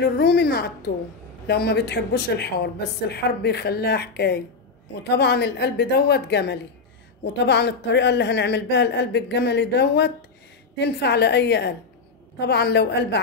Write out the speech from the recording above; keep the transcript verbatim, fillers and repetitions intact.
الرومي مع التوم لو ما بتحبوش الحار، بس الحار بيخليها حكاية. وطبعا القلب دوت جملي، وطبعا الطريقة اللي هنعمل بها القلب الجملي دوت تنفع لأي قلب. طبعا لو قلب.